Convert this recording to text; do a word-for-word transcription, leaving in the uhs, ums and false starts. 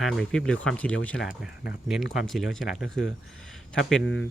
หณไหวพริบหรือความเฉลียวฉลาดนะครับ เน้นความเฉลียวฉลาดก็คือ ถ้าเป็น